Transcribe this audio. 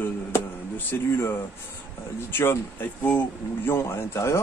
De cellules lithium, LiFePO ou lion à l'intérieur.